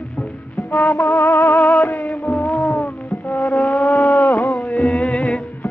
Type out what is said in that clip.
আমার মন তারা হয়ে।